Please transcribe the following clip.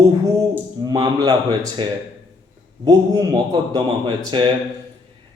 বহু মামলা হয়েছে, বহু মকদ্দমা হয়েছে।